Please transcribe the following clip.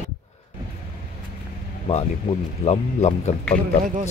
Mahni hmun lam lam kan pan ta.